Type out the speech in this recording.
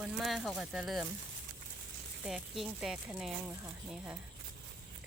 นมาเขาก็จะเริ่ม แตกกิ่งแตกแขนงแล้วค่ะนี่ค่ะ